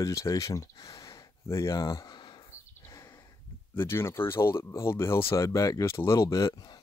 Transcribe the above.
Vegetation. The junipers hold the hillside back just a little bit.